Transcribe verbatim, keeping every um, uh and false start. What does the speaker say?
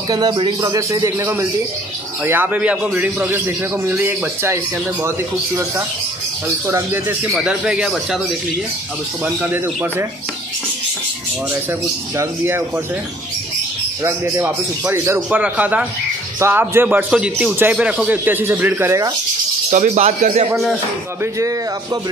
के अंदर breeding progress नहीं देखने को मिलती और यहाँ पे भी आपको ब्रीडिंग प्रोग्रेस देखने को मिल रही है। एक बच्चा है इसके अंदर बहुत ही खूबसूरत था। अब इसको रख देते, इसकी मदर पे गया बच्चा तो देख लीजिए। अब इसको बंद कर देते ऊपर से और ऐसा कुछ ढक दिया है ऊपर से, रख देते वापस ऊपर। इधर ऊपर रखा था। तो आप जो बर्ड्स को जितनी ऊंचाई पे रखोगे उतनी अच्छे से ब्रीड करेगा। तो अभी बात करते हैं अपन, तो अभी जो आपको।